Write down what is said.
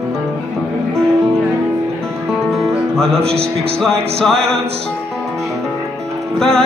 My love, she speaks like silence. But